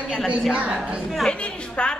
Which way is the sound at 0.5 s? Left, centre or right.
Right.